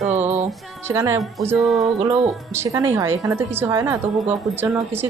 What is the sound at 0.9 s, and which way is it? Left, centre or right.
Speech, centre.